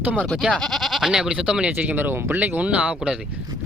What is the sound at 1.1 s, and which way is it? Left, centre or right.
Speech, centre.